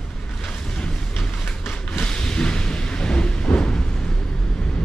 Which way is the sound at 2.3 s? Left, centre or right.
Left.